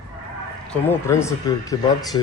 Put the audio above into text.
Тому, в принципі, кебаб це.